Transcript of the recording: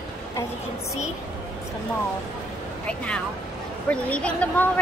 As you can see, it's the mall right now. We're leaving the mall.